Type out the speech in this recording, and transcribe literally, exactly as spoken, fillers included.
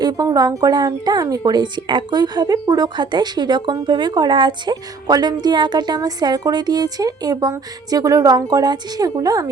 এবং রং করা আমটা আমি করেছি। একইভাবে পুরো খাতায় সেই রকমভাবে করা আছে। কলম দিয়ে আঁকাটা আমার স্যার করে দিয়েছেন এবং যেগুলো রং করা আছে সেগুলো আমি।